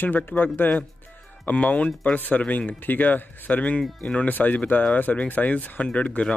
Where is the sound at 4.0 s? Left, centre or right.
Left.